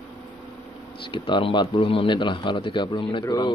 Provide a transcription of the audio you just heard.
Sekitar 40 menit lah, kalau 30 menit kurang.